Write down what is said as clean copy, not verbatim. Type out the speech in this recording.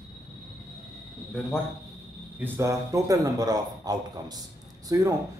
Then what is the total number of outcomes? So you know,